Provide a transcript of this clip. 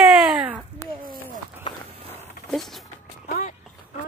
Yeah. This is. Alright.